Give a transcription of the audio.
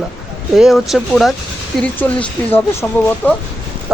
এই হচ্ছে product, 30-40 piece হবে সম্ভবত।